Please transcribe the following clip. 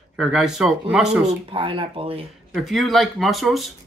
Here, guys, so mussels. Ooh, pineapple. If you like mussels,